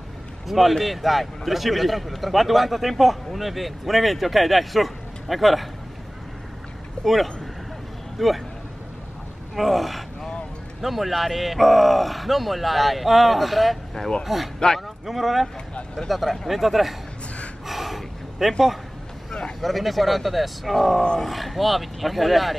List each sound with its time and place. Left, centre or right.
0.5 s a man's voice: centre
7.0 s a sound: left
8.2 s a man's voice: centre
9.6 s a man's voice: centre
17.6 s a sound: centre
19.6 s a man's voice: centre